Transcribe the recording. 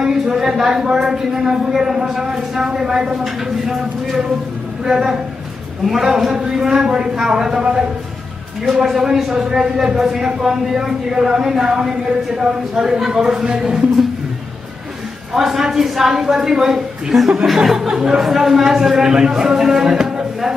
छोरीलाई दाली बर्डर किन्न नपुगेर मसँग रिसाउँदै माइतमा कुरो बिसाउन पुगेको कुरा त मलाई भन्दा दुई गुणा बढी थाहा होला तपाईँलाई। यो वर्ष पनि ससुरालीलाई दक्षिणा कम दिएमा टिका लाउने नआउने मेरो चेतावनी छ अरे भन्ने खबर सुनेको। साँच्ची साली कति भई? पोहोर साल माघ सङ्क्रान्तिमा ससुराली।